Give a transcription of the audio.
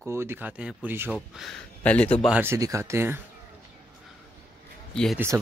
को दिखाते हैं पूरी शॉप, पहले तो बाहर से दिखाते हैं। यह थे सब।